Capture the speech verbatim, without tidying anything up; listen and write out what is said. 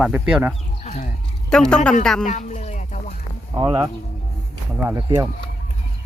หวานเปรี้ยวๆนะ ใช่ ต้องต้องดำด ดำเลยอ่ะจะหวาน อ๋อเหรอหวานหวานเปรี้ยว